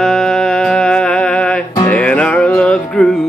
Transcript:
And our love grew.